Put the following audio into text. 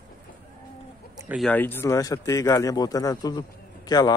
E aí deslancha ter galinha botando tudo que é lado.